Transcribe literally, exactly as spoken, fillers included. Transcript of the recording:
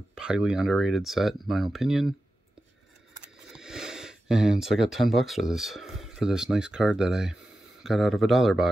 Highly underrated set, in my opinion. And so I got ten bucks for this, for this nice card that I got out of a dollar box.